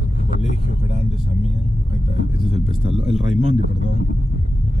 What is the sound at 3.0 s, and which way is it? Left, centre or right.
Speech, centre.